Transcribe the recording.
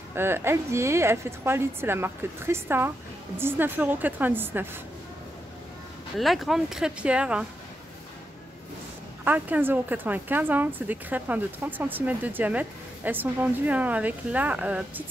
Elle y est, elle fait 3 litres, c'est la marque Tristar, 19,99 €. La grande crêpière à 15,95 €, hein, c'est des crêpes de 30 cm de diamètre. Elles sont vendues avec la petite